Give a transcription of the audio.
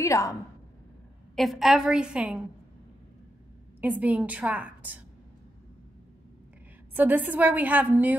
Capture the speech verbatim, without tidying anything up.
Freedom if everything is being tracked? So this is where we have new